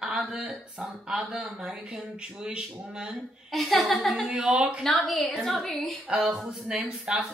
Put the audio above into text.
Some other American Jewish woman from New York. Not me. It's not me. Whose name starts